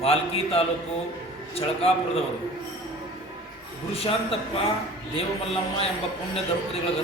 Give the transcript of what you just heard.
ಭಾಲ್ಕಿ ತಾಲೂಕು ಚಳಕಾಪುರದವರು. ಗುರುಶಾಂತಪ್ಪ ದೇವಮಲ್ಲಮ್ಮ ಎಂಬ ಪುಣ್ಯ ದಂಪತಿಗಳ.